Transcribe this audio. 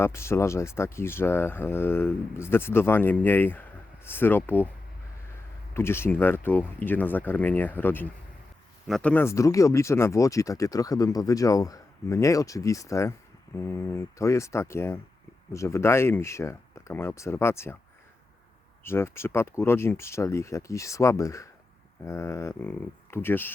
Pszczelarza jest taki, że zdecydowanie mniej syropu, tudzież inwertu idzie na zakarmienie rodzin. Natomiast drugie oblicze nawłoci, takie trochę bym powiedział mniej oczywiste, to jest takie, że wydaje mi się, taka moja obserwacja, że w przypadku rodzin pszczelich, jakichś słabych, tudzież